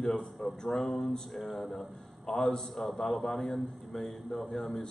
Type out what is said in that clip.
Of drones, and Oz Balabanian, you may know him.